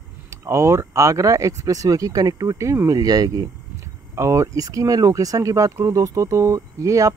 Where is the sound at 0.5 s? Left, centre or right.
Right.